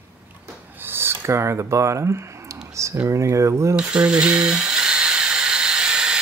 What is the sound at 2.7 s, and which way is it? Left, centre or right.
Speech, right.